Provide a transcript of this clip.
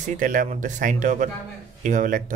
তাহলে আমাদের সাইনটাও আবার এইভাবে লিখতে।